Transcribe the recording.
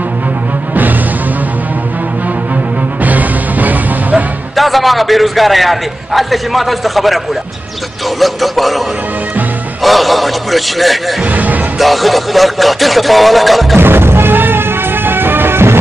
دا زما هغه بېروزګاره یار دی، هلته چې ما تاسو ته خبره کوله. د دولت دپاره هغه مجبوره چینه د هغه د پلار قاتل ته په حواله کړه.